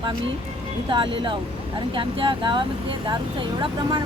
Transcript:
आम्ही इथं आलेलो आहोत, कारण की आमच्या गावामध्ये दारूचा एवढा प्रमाण.